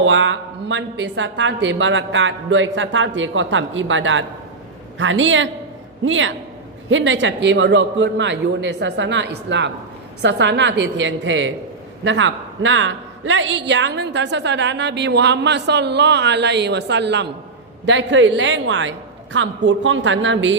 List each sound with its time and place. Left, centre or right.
0.0 s a woman's voice: right